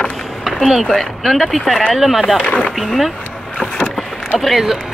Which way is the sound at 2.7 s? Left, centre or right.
Centre.